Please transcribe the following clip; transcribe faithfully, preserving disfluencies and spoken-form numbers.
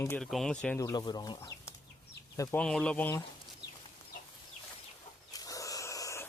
இங்கே இருக்கவங்களும் சேர்ந்து உள்ளே போயிடுவாங்க. சரி போங்க, உள்ளே போங்க.